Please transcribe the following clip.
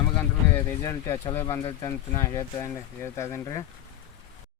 ನಮಗಂತೂ ರಿಸಲ್ಟ್ ಚಲೋ ಬಂದೈತೆ ಅಂತ ನಾ ಹೇಳ್ತಾ ಇದ್ದೇನೆ ರೀ.